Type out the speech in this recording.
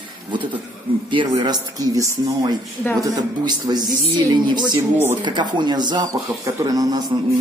Вот это первые ростки весной, вот это буйство зелени всего, вот какофония запахов, которая на нас.